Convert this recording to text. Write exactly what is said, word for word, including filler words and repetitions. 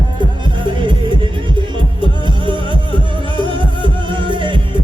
บอกมา